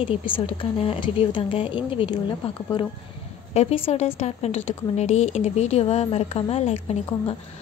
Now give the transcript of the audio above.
எபிசோடுக்கான review தாங்க இந்த வீடியோவில் பார்க்க போகிறோம். எபிசோடை ஸ்டார்ட் பண்ணுறதுக்கு முன்னாடி இந்த வீடியோவை மறக்காமல் லைக் பண்ணிக்கோங்க.